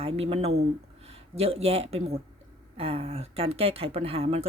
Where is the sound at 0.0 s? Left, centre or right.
Right.